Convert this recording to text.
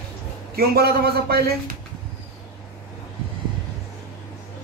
क्यों बोला था सब पहले?